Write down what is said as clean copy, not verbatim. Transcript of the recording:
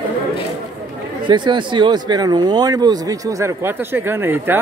Vocês estão ansiosos esperando um ônibus 2104, tá chegando aí, tá?